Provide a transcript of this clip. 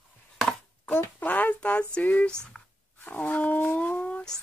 Guck mal, ist das süß. Oh, ist